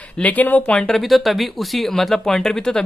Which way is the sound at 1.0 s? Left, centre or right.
Centre.